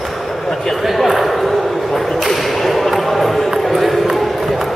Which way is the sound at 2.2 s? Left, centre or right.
Centre.